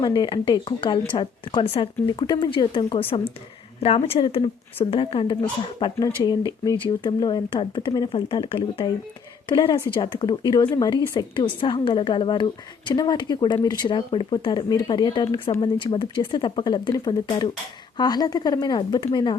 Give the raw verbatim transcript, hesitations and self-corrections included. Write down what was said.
అనే అంటే ఎక్కువ కాలం కొనసాగుతుంది. కుటుంబ జీవితం కోసం రామచరితను, సుందరాకాండను సహ పఠనం చేయండి. మీ జీవితంలో ఎంతో అద్భుతమైన ఫలితాలు కలుగుతాయి. తులారాశి జాతకులు ఈరోజు మరీ శక్తి ఉత్సాహం కలగలవారు. చిన్నవాటికి కూడా మీరు చిరాకు పడిపోతారు. మీరు పర్యటనకు సంబంధించి మదుపు చేస్తే తప్పక లబ్ధిని పొందుతారు. ఆహ్లాదకరమైన అద్భుతమైన.